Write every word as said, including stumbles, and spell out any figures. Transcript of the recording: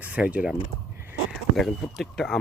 সাইজের আম। দেখেন প্রত্যেকটা আম।